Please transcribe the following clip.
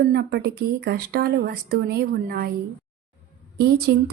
ఉన్నప్పటికీ కష్టాలు వస్తూనే ఉన్నాయి. ఈ చింత.